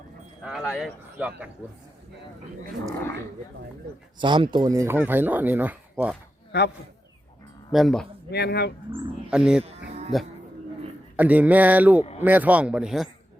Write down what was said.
อะไรหยอกกัน สามตัวนี้ของไผเนาะนี่เนาะพ่อ ครับ แม่นบ่ แม่นครับ อันนี้เด้ออันนี้แม่ลูกแม่ท้องบ่นี่ฮะ